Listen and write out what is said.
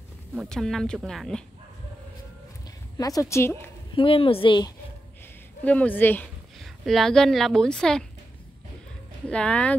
150 ngàn này. Mã số 9, nguyên một gì. Nguyên một gì. Lá gân là 4 cm. Lá.